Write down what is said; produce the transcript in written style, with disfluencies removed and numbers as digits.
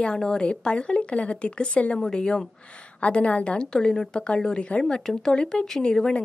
ஆனோரே பல்கலைக்கழகத்திற்கு செல்ல முடியும். அதனால்தான் தொழில்நுட்ப கல்லூரிகள் மற்றும் தொழிற்பயிற்சி நிறுவனங்கள்.